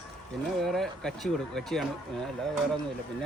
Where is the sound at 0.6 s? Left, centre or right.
Centre.